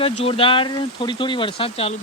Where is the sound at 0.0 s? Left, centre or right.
Centre.